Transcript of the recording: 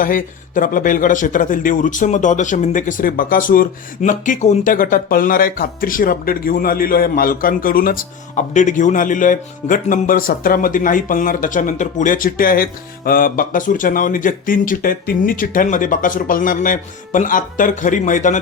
आहे. तर आपला बैलगाडा क्षेत्रातील देव रुत्सम द्वादश मिंदकेसरी बकासूर नक्की कोणत्या गटात पळणार आहे, खात्रीशीर अपडेट घेऊन आलेलो आहे. मालकांकडूनच अपडेट घेऊन आलेलो आहे. गट नंबर 17मध्ये नाही पळणार. त्याच्यानंतर पुढे चिठ्ठ्या आहेत. बकासूरच्या नावाने जे तीन चिठ्ठ्या आहेत, तिन्ही चिठ्ठ्यांमध्ये बकासूर पळणार नाही. पण आज तर खरी मैदानात.